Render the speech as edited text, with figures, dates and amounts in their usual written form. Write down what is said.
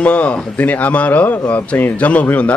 दिने आमा र चाहिँ जन्मभूमिभन्दा।